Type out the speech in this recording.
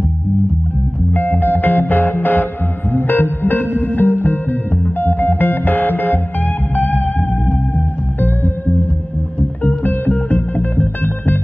(no speech)